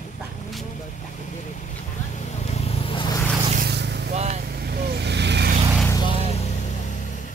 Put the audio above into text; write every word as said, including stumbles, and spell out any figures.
One, two, one.